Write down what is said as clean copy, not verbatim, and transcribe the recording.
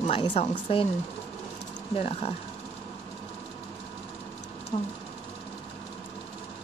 ไหมสองเส้น เดี๋ยวนะคะ